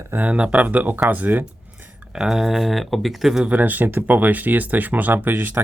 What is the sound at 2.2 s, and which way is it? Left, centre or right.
Speech, centre.